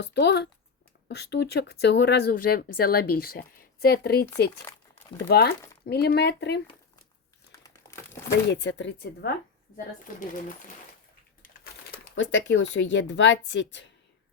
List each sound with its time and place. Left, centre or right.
0.0 s a woman's voice: left
5.3 s a woman's voice: left
8.4 s a woman's voice: left
12.1 s speech: left